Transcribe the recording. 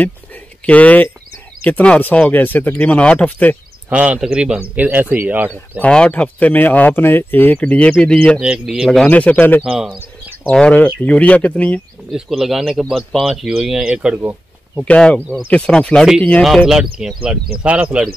कि कितना अरसा हो गया इसे? तकरीबन 8 हफ्ते। हाँ, तकरीबन ऐसे ही है, 8 हफ्ते। 8 हफ्ते में आपने एक DAP दी है एक DAP लगाने से पहले। हाँ। और यूरिया कितनी है? इसको लगाने के बाद 5 यूरिया एकड़ को। वो क्या किस तरह फ्लड की है? हाँ, फ्लड की है, फ्लड की है, सारा फ्लड।